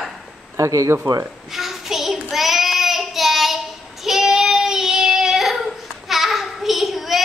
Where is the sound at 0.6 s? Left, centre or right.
Right.